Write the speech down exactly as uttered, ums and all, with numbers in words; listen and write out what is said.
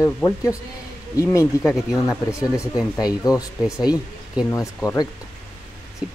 Voltios y me indica que tiene una presión de setenta y dos P S I, que no es correcto. Sí.